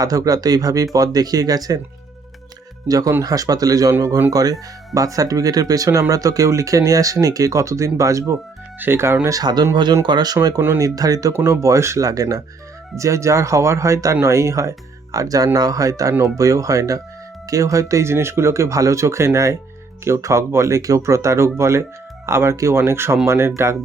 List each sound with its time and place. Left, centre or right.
0.0 s speech: right
2.8 s speech: right
9.4 s speech: right
10.3 s speech: right